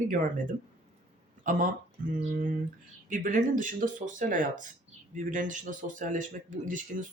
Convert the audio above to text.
Görmedim. Ama birbirlerinin dışında sosyal hayat, birbirlerinin dışında sosyalleşmek bu ilişkinin.